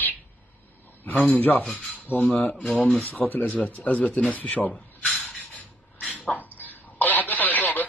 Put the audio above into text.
محمد بن جعفر وهو من الثقات الأثبات، أثبت الناس في شعبة. قال حدثنا شعبة.